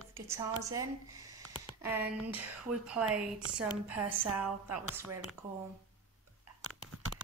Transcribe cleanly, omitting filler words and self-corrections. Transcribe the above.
Guitars in, and we played some Purcell. That was really cool.